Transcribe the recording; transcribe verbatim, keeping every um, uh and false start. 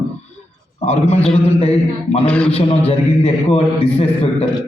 Argument జరుగుతుంటాయి. మన విషయంలో జరిగింది ఎక్కువ డిస్రెస్పెక్ట్.